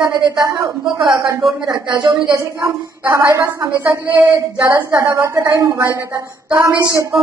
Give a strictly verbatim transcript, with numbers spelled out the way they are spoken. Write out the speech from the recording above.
करने देता है, उनको कंट्रोल में रखता है। जो भी जैसे कि हम हमारे पास हमेशा के लिए ज्यादा से ज्यादा वक्त टाइम मोबाइल रहता है, तो हम इस चिप को।